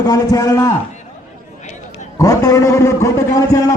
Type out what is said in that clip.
ఖాళీ చేయాలన్నా, కోట రెండు కోట ఖాళీ చేయాలన్నా.